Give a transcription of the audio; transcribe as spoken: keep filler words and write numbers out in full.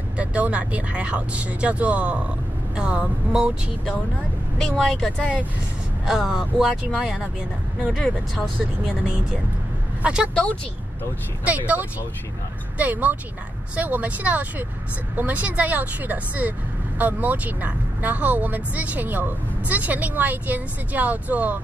的 donut 店还好吃，叫做呃 Mochi Donut。另外一个在呃乌阿吉玛雅那边的那个日本超市里面的那一间啊，叫 Doji。 Doji，对， Doji。 Mochi Nut。对， Mochi Nut。所以我们现在要去是，我们现在要去的是呃 Mochi Nut。然后我们之前有之前另外一间是叫做。